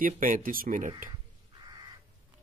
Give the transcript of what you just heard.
है 35 मिनट।